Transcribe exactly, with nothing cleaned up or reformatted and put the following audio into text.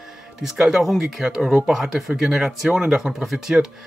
Dies galt auch umgekehrt. Europa hatte für Generationen davon profitiert,